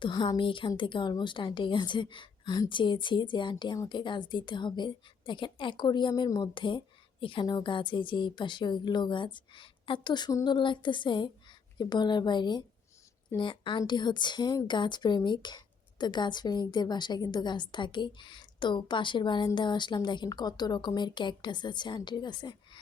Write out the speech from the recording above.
তো আমি এখান থেকে অলমোস্ট আন্টির কাছে চেয়েছি যে আন্টি আমাকে গাছ দিতে হবে। দেখেন অ্যাকোরিয়ামের মধ্যে এখানেও গাছ, এই যে এই পাশে ওইগুলো গাছ, এত সুন্দর লাগতেছে যে বলার বাইরে। মানে আন্টি হচ্ছে গাছ প্রেমিক, তো গাছ প্রেমিকদের বাসায় কিন্তু গাছ থাকেই। তো পাশের বারান্দায় আসলাম, দেখেন কত রকমের ক্যাকটাস আছে আন্টির কাছে।